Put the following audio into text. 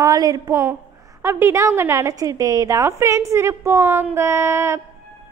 இருப்போம் அப்படின்னு அவங்க நினச்சிக்கிட்டே தான் ஃப்ரெண்ட்ஸ் இருப்பாங்க.